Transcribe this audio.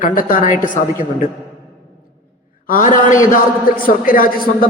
കണ്ടെത്താനായിട്ട് സാധിക്കുന്നുണ്ട്. ആരാണ് യഥാർത്ഥത്തിൽ സ്വർഗരാജ്യം സ്വന്തം?